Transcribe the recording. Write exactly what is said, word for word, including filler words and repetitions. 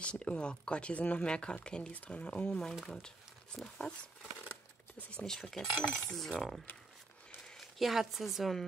Oh Gott, hier sind noch mehr Card Candies drin. Oh mein Gott. Ist noch was? Dass ich es nicht vergesse. So. Hier hat sie so ein